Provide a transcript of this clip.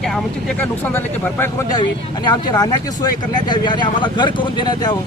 की आमचे जे काही नुकसान झाले ते भरपाई करून द्यावी आणि आमची राहण्याची सोय करण्यात यावी आणि आम्हाला घर करून देण्यात यावं.